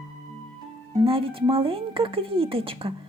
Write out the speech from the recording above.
Навіть маленька квіточка.